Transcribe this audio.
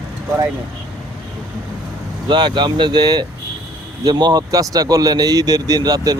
করাই নাই। যাক, আপনি যে যে মহৎ কাজটা করলেন এই ঈদের দিন রাতের।